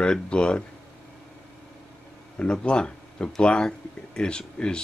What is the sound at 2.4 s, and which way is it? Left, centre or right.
Speech, left.